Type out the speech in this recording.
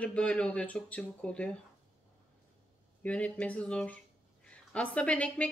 Böyle oluyor, çok çabuk oluyor. Yönetmesi zor. Aslında ben ekmek